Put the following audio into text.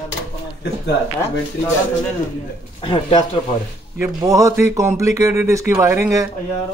Tester फड़। ये बहुत ही कॉम्प्लिकेटेड इसकी वायरिंग है।